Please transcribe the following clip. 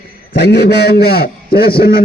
సంఘీభావంగా చేస్తున్న.